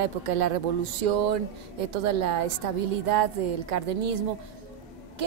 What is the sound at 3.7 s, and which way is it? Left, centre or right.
Speech, right.